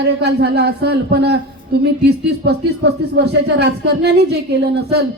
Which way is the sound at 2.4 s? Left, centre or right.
Right.